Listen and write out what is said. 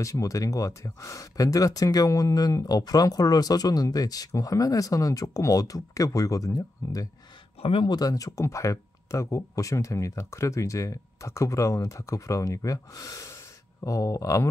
모델인 것 같아요. 밴드 같은 경우는 브라운 컬러를 써줬는데 지금 화면에서는 조금 어둡게 보이거든요. 근데 화면보다는 조금 밝다고 보시면 됩니다. 그래도 이제 dark brown은 dark brown이고요.